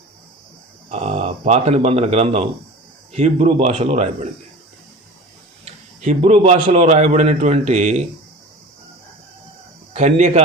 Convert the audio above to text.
పాత నిబంధన గ్రంథం హీబ్రూ భాషలో రాయబడింది. హిబ్రూ భాషలో రాయబడినటువంటి కన్యక.